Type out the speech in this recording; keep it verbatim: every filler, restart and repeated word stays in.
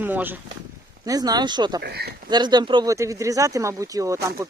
Може. Не знаю, що там. Зараз будемо пробувати відрізати, мабуть, його там по.